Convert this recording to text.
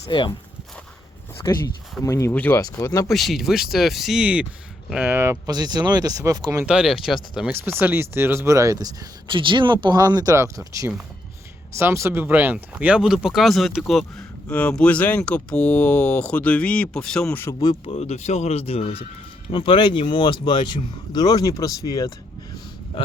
М. Скажіть мені, будь ласка, от напишіть, ви ж це всі позиціонуєте себе в коментарях часто там, як спеціалісти розбираєтесь. Чи Джинма поганий трактор? Чим? Сам собі бренд. Я буду показувати тако близенько по ходовій, по всьому, щоб ви до всього роздивилися. Ну, передній мост бачимо, дорожній просвіт.